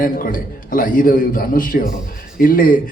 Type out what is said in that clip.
ಅನ್ಕೊಳ್ಳಿ. ಅಲ್ಲ, ಇದು ಅನುಶ್ರೀ ಅವರು ಇಲ್ಲಿ.